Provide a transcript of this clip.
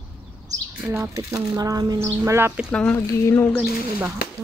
Malapit nang marami nang malapit nang maghihinugan yung iba.